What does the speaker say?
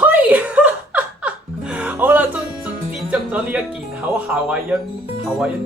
嘿，好啦，終於着咗呢一件好夏威夷。